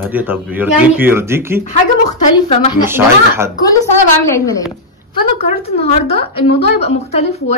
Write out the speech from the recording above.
هادية. طب يرضيكي؟ يرضيكي؟ حاجة مختلفة. ما إحنا مش عايزة حد. كل سنة بعمل عيد ميلاد، فأنا قررت النهارده الموضوع يبقى مختلف.